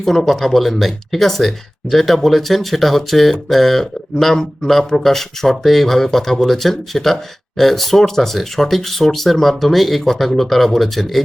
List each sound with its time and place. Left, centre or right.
0.0 s speech: centre